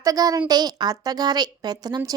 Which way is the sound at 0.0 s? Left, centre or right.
Right.